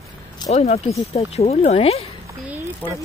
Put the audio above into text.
Uy, no, aquí sí está chulo, ¿eh? Sí, está.